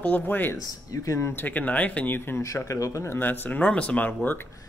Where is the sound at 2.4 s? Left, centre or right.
Left.